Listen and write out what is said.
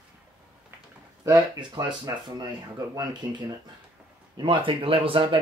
That is close enough for me. I've got one kink in it. You might think the levels aren't that